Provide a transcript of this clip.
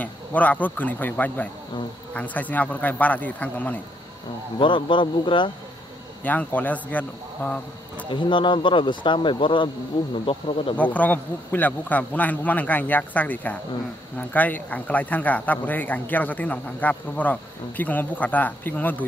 Borok aphuru kwnwi phaio bike bai. Ang saichung aphuru kai bara digi thang tongmani. Borok bugra? Yang college gate. Hinono borok stam bai borok bu hwno bokhorogo da bu? Bokhorogo puila bukha, buna hin bumani hwnkhe ang yak chak rikha. Hwnkhe ang kwlai thangkha, tapore ang gerok jati nong hwnkhe aphuru borok phikungo bukha ta, phikungo dui.